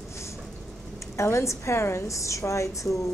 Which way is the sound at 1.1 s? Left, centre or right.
Left.